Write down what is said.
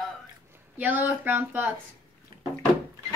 Yellow with brown spots.